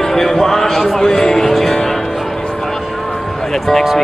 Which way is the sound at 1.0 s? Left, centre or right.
Centre.